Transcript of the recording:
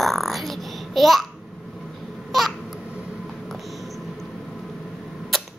Yeah.